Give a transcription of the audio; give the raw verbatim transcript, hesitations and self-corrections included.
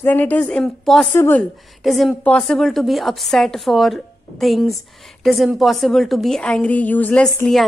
Then it is impossible. It is impossible to be upset for things. It is impossible to be angry uselessly.